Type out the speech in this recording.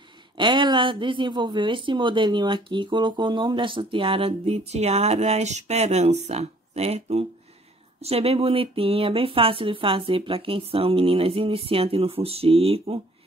Ela desenvolveu esse modelinho aqui, colocou o nome dessa tiara de Tiara Esperança, certo? Achei bem bonitinha, bem fácil de fazer para quem são meninas iniciantes no fuxico.